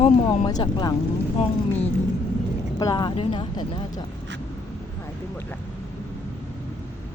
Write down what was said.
มองมาจากหลังห้องมี ปลาด้วยนะ แต่น่าจะ หายไปหมดละ